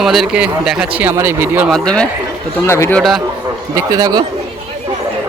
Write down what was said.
তোমাদেরকে দেখাচ্ছি আমার এই ভিডিওর মাধ্যমে, তো তোমরা ভিডিওটা দেখতে থাকো।